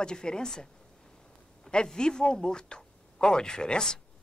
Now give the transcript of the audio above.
A diferença? É vivo ou morto. Qual a diferença?